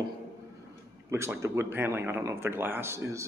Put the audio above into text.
Looks like the wood paneling. I don't know if the glass is